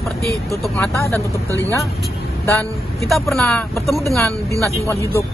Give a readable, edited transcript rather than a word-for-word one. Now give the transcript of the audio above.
Seperti tutup mata dan tutup telinga. Dan kita pernah bertemu dengan Dinas Lingkungan Hidup.